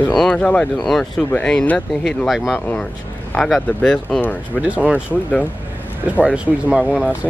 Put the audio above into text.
This orange, I like this orange too, but ain't nothing hitting like my orange. I got the best orange, but this orange sweet though. This probably the sweetest my one I've seen.